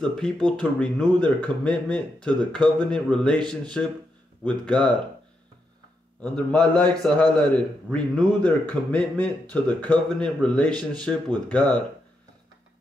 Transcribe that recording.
The people to renew their commitment to the covenant relationship with God. Under my likes, I highlighted renew their commitment to the covenant relationship with God.